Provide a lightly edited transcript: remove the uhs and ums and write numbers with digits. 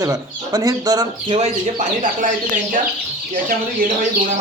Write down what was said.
पण हे दर ठेवायचे, जे पाणी टाकलं आहे ते त्यांच्या याच्यामध्ये गेलं पाहिजे. दोनामध्ये.